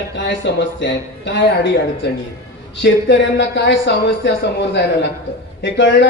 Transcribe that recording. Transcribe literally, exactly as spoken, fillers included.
काय समस्या आहेत, काय अडी अडचणी आहेत, शेतकऱ्यांना काय समस्या समोर जायला लागतं हे कळणार.